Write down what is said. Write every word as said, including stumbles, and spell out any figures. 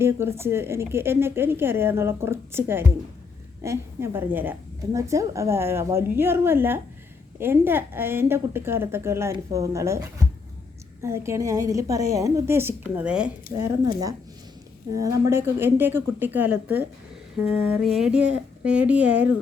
കുറിച്ച് എനിക്ക് എന്നെ എനിക്കറിയാവുന്ന കുറച്ച് കാര്യങ്ങൾ ഏ ഞാൻ പറഞ്ഞു തരാം. എന്ന് വെച്ചാൽ വലിയ അറിവല്ല, എന്റെ എന്റെ കുട്ടിക്കാലത്തൊക്കെയുള്ള അനുഭവങ്ങൾ, അതൊക്കെയാണ് ഞാൻ ഇതിൽ പറയാൻ ഉദ്ദേശിക്കുന്നത്. വേറൊന്നുമല്ല, നമ്മുടെയൊക്കെ എന്റെയൊക്കെ കുട്ടിക്കാലത്ത് റേഡിയോ റേഡിയോ ആയിരുന്നു.